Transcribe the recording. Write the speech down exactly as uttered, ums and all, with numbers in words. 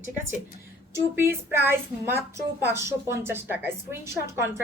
ঠিক আছে? Two piece price মাত্র পাঁচশো পঞ্চাশ টাকা। Screenshot confirm.